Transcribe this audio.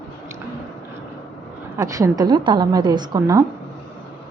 అక్షింతలు తల మీద వేసుకున్నాం.